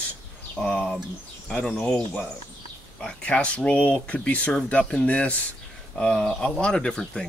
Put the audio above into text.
I don't know, a casserole could be served up in this. A lot of different things.